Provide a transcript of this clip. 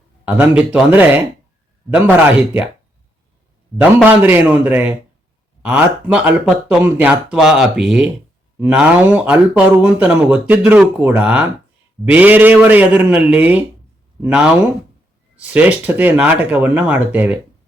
ಅದಂಭಿತ್ವ ಅಂದರೆ ದಂಭರಾಹಿತ್ಯ. ದಂಭ ಅಂದರೆ ಏನು ಅಂದರೆ ಆತ್ಮ ಅಲ್ಪತ್ವಂ ಜ್ಞಾತ್ವಾ ಅಪಿ, ನಾವು ಅಲ್ಪರು ಅಂತ ನಮಗೆ ಗೊತ್ತಿದ್ದರೂ ಕೂಡ ಬೇರೆಯವರ ಎದುರಿನಲ್ಲಿ ನಾವು ಶ್ರೇಷ್ಠತೆ ನಾಟಕವನ್ನು ಮಾಡುತ್ತೇವೆ.